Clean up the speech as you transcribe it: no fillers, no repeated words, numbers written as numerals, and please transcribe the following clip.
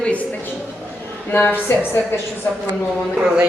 Вистачить на все те, що заплановано.